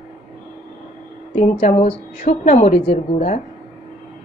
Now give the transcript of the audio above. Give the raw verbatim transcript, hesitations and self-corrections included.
তিন চামচ শুকনা মরিচের গুঁড়া।